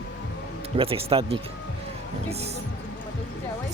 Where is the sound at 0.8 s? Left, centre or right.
Right.